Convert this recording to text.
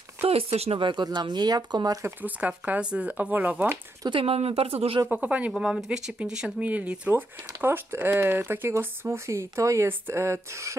To jest coś nowego dla mnie. Jabłko, marchew, truskawka z Owolowo. Tutaj mamy bardzo duże opakowanie, bo mamy 250 ml. Koszt takiego smoothie to jest 3.